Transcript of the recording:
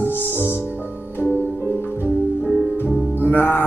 Now.